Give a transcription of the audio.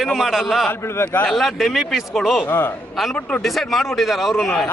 ಏನು ಮಾಡಲ್ಲ, ಎಲ್ಲ ಡೆಮಿ ಪೀಸ್ಗಳು ಅನ್ಬಿಟ್ಟು ಡಿಸೈಡ್ ಮಾಡ್ಬಿಟ್ಟಿದ್ದಾರೆ ಅವರು.